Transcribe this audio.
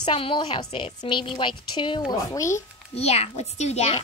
Some more houses, maybe like 2 or 3. Yeah, let's do that.